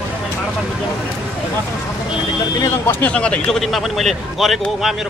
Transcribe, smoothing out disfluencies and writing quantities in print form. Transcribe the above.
उहाँसँग विनयजङ बस्नेतसँग त हिजोको दिनमा पनि मैले गरेको हो, उहाँ मेरो।